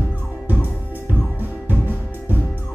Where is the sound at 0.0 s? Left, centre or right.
Right.